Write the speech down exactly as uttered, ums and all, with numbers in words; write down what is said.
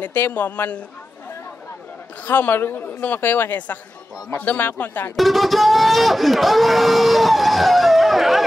Tey moom man xaw ma lu ma koy waxee sax. Dama kontaan.